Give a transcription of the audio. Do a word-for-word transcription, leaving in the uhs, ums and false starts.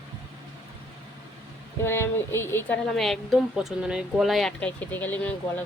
এবারে আমি এই এই কাঁঠাল আমার একদম পছন্দ নয়, গলায় আটকায় খেতে গেলে, মানে গলা।